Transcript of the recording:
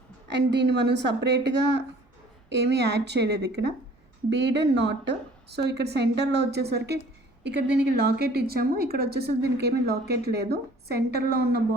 And దీన్ని మనం సపరేట్గా ఏమీ యాడ్ చేయలేదు ఇక్కడ, bead not. So ఇక్కడ సెంటర్లో వచ్చేసరికి ఇక్కడ దీనికి లాకెట్ ఇచ్చాము. ఇక్కడ వచ్చేసరికి దీనికి ఏమీ లాకెట్ లేదు. సెంటర్లో ఉన్న.